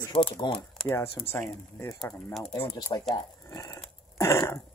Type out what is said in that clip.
Your shorts are gone. Yeah, that's what I'm saying. They just fucking melt. They went just like that.